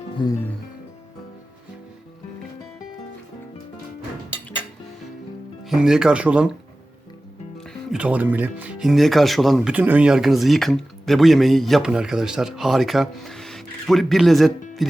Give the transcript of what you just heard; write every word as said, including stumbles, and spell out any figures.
Hmm. Hindiye karşı olan, yutamadım bile. Hindiye karşı olan bütün ön yargınızı yıkın ve bu yemeği yapın arkadaşlar. Harika. Bu bir lezzet.